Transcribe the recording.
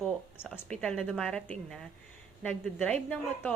Po sa ospital na dumarating na, nagda-drive ng motor.